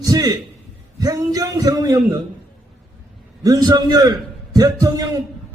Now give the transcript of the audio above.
정치, 행정 경험이 없는 윤석열 대통령.